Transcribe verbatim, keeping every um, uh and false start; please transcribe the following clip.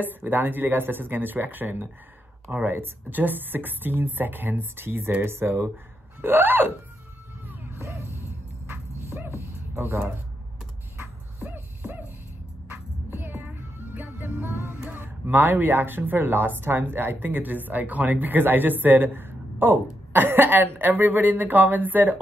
Without any delay, guys, let's just get this reaction. Alright, it's just sixteen seconds teaser, so... Oh god. My reaction for last time, I think it is iconic because I just said, oh, and everybody in the comments said,